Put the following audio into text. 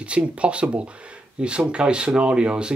It's impossible in some case scenarios.